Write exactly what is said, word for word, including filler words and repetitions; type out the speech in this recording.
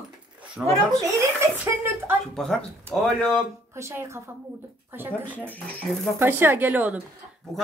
Paramı Şuna bakar mısın? verir misin lütfen? Şu bakar mısın? Oğlum. Paşa'ya kafamı vurdum. Paşa Bakar mısın ya? Şuraya bir bak. Paşa gel oğlum. Bu